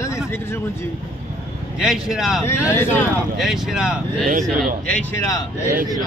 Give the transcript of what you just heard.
శ్రీకృష్ణుడి గురించి. జై శ్రీరామ్, జై శ్రీరామ్, జై శ్రీరామ్.